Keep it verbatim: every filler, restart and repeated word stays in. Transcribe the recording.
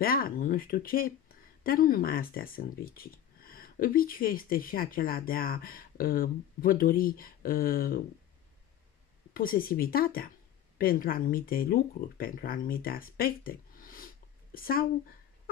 Bea, nu nu știu ce, dar nu numai astea sunt vicii. Viciul este și acela de a uh, vă dori uh, posesivitatea pentru anumite lucruri, pentru anumite aspecte sau